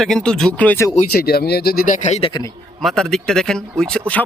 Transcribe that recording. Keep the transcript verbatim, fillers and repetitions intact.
কিন্তু ঝুঁক রয়েছে ওই সাইডে। আমি যদি দেখাই, দেখেন এই মাথার দিকটা দেখেন, ওই সব।